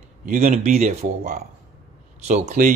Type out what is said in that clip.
You're going to be there for a while. So clear.